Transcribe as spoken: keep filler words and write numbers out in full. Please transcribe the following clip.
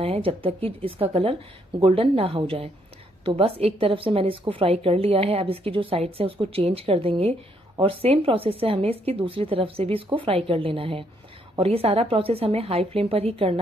है जब तक कि इसका कलर गोल्डन ना हो जाए। तो बस एक तरफ से मैंने इसको फ्राई कर लिया है। अब इसकी जो साइड्स है उसको चेंज कर देंगे और सेम प्रोसेस से हमें इसकी दूसरी तरफ से भी इसको फ्राई कर लेना है। और ये सारा प्रोसेस हमें हाई फ्लेम पर ही करना।